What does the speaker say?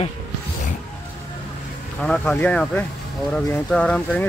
खाना खा लिया यहाँ पे और अब यहीं पे आराम करेंगे।